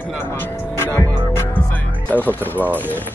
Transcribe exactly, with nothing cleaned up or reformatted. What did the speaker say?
Say what's up to the vlog, man.